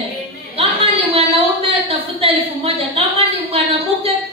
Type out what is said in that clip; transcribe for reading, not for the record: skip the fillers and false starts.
Kama ni mwanaume tafuta 1,000, kama ni mwanamke.